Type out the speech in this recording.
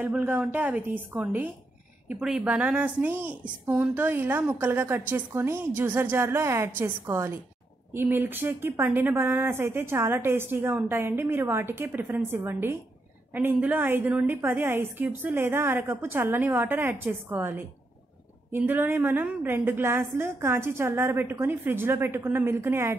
అవైలబుల్గా ఉంటే అవి తీసుకోండి. ఇప్పుడు ఈ బనానాస్ని స్పూన్తో ఇలా ముక్కలుగా కట్ చేసుకొని జ్యూసర్ జార్లో యాడ్ చేసుకోవాలి. ఈ మిల్క్ షేక్కి పండిన బనానాస్ అయితే చాలా టేస్టీగా ఉంటాయండి. మీరు వాటికే ప్రిఫరెన్స్ ఇవ్వండి. అండ్ ఇందులో 5 నుండి 10 ఐస్ క్యూబ్స్ లేదా అరకప్పు చల్లని వాటర్ యాడ్ చేసుకోవాలి. ఇందులోనే మనం 2 గ్లాసులు కాచి చల్లారబెట్టుకొని ఫ్రిడ్జ్లో పెట్టుకున్న మిల్క్ని యాడ్